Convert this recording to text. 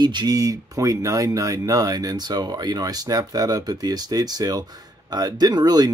AG .999, and so, you know, I snapped that up at the estate sale. Didn't really